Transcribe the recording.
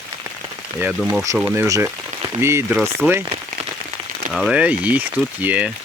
Я думав, що вони вже відросли, але їх тут є.